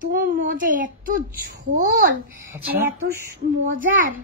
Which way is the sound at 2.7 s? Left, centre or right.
Right.